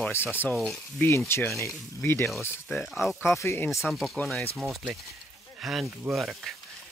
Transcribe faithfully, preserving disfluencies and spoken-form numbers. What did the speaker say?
So bean journey videos. The, our coffee in Sampokona is mostly handwork.